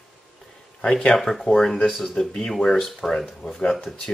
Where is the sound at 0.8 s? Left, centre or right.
Centre.